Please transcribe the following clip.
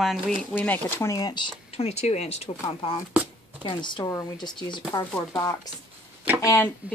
We make a 22-inch tulle pompom here in the store, and we just use a cardboard box. And